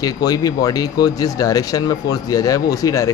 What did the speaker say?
कि कोई भी बॉडी को जिस डायरेक्शन में फोर्स दिया जाए वो उसी डायरेक्शन।